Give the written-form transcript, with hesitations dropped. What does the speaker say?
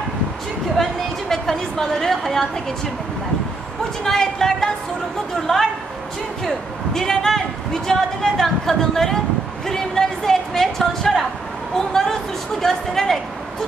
Çünkü önleyici mekanizmaları hayata geçirmediler. Bu cinayetlerden sorumludurlar. Çünkü direnen, mücadele eden kadınları kriminalize etmeye çalışarak, onları suçlu göstererek